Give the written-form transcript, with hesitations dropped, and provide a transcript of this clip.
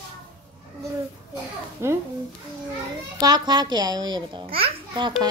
का खा के आए हो ये बताओ, का खा?